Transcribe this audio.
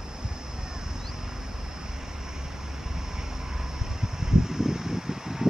(no speech)